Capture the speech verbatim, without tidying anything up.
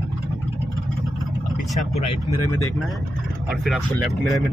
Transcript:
अब पीछे आपको राइट मिरर में देखना है और फिर आपको लेफ्ट मिरर में।